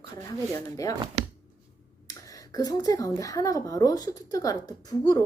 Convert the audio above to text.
역할을 하게 되었는데요. 그 성채 가운데 하나가 바로 슈투트가르트 북으로